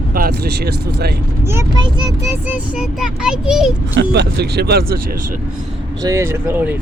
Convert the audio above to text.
Patryś jest tutaj. Ja bardzo cieszę się do Oliki. Patryk się bardzo cieszy, że jedzie do Oli.